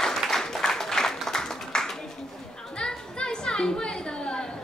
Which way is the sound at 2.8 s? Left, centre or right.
Centre.